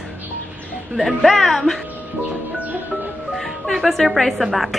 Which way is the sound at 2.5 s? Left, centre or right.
Right.